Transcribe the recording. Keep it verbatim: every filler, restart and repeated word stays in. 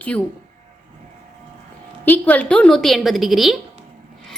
Equal to நூற்றி எண்பது degree.